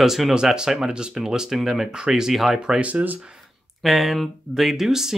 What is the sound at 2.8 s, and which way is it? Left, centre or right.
Speech, right.